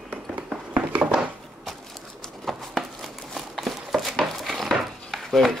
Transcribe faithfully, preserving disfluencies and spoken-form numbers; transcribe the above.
Wait.